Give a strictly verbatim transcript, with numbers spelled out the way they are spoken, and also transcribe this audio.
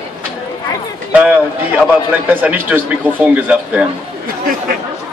Äh, die aber vielleicht besser nicht durchs Mikrofon gesagt werden.